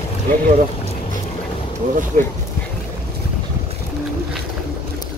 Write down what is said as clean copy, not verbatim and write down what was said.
Wala. Wala.